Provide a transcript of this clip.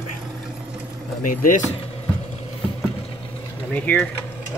I made this. I made here.